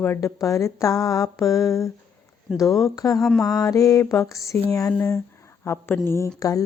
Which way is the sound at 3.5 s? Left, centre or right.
Left.